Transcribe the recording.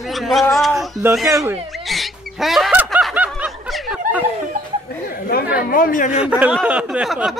No. ¿Lo qué, güey? El hombre momia me han dejado.